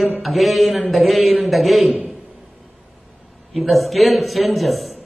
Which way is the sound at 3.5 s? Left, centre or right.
Centre.